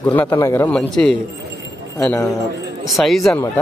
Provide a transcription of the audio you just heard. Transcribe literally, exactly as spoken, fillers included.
గురునాథ నగరం మంచి ఆయన సైజ్ అనమాట.